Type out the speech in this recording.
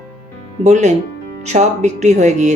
বললেন, সব বিক্রি হয়ে গিয়েছে।